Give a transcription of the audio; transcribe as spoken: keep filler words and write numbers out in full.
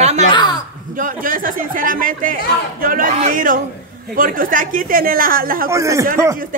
Yo, yo eso sinceramente, yo lo admiro. Porque usted aquí tiene las, las acusaciones y usted.